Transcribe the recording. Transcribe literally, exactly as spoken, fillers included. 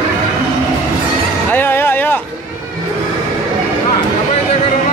Ayo, ayo, ayo.